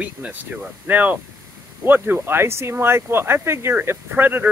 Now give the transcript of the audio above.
Sweetness to him. Now, what do I seem like? Well, I figure if predators